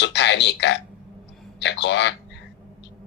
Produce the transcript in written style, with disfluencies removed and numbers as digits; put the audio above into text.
สุดท้ายนี้ก็ จะขอ